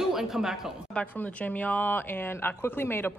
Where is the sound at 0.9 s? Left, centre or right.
Centre.